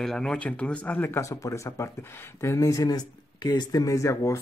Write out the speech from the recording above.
De la noche. Entonces hazle caso por esa parte. También me dicen que este mes de agosto.